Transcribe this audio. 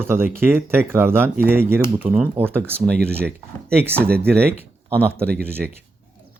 Ortadaki tekrardan ileri geri butonun orta kısmına girecek. Eksi de direkt anahtara girecek.